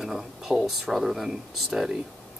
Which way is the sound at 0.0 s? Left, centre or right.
Centre.